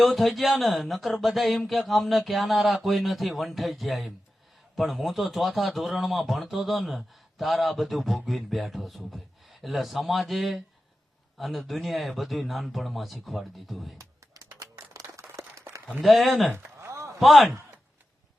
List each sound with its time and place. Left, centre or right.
0.0 s a man's voice: centre
14.0 s a sound: right
15.9 s a man's voice: centre
16.8 s chop: right
17.2 s a man's voice: centre